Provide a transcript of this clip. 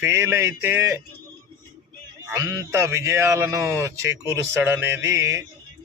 Fail అయితే అంత విజయాలను చేకూరుస్తాడనేది.